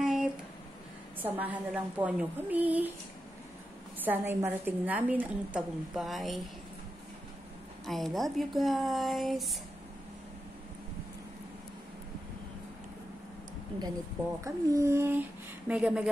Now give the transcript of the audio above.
Samahan na lang po nyo kami. Sana'y marating namin ang tagumpay. I love you guys. Ganit po kami. Mega mega.